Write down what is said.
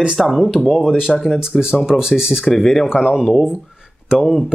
Ele está muito bom, eu vou deixar aqui na descrição para vocês se inscreverem, é um canal novo. Então,